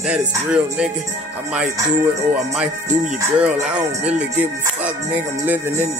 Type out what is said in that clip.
That is real, nigga. I might do it or I might do your girl. I don't really give a fuck, nigga. I'm living in the